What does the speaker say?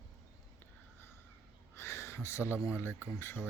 আসসালামু আলাইকুম সবাই।